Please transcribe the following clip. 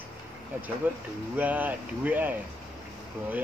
Ya Joko dua ae. Boyok.